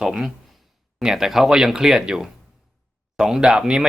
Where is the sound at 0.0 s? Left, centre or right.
Centre.